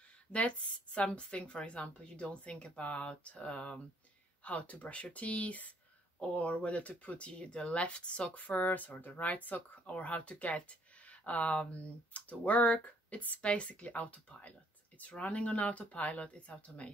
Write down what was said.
That's something, for example, you don't think about how to brush your teeth, or whether to put the left sock first or the right sock, or how to get to work. It's basically autopilot. It's running on autopilot, it's automation.